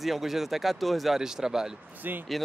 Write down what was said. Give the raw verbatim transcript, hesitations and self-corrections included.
Em alguns dias até quatorze horas de trabalho. Sim. E no